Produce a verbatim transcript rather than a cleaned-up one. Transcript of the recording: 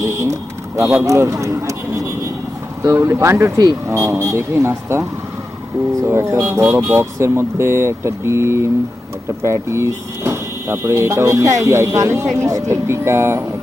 দেখি রাবারগুলোর। তো one two three. ও, দেখি নাস্তা। তো একটা বড় বক্সের মধ্যে একটা ডিম, একটা প্যাটিস, তারপরে এটাও মিষ্টি আইটেম, একটা টিকা।